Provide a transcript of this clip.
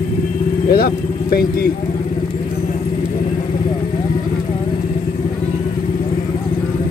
ایہدا 35۔